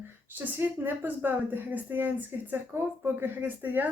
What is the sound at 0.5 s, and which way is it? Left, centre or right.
A woman's voice, right.